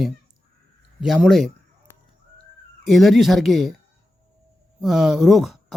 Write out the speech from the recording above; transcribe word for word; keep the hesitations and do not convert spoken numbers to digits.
ज्यामुळे एलर्जीसारखे रोग.